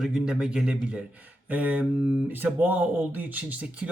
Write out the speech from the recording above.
Gündeme gelebilir. İşte boğa olduğu için işte kilo